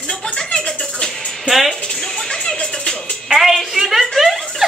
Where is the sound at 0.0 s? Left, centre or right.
Left.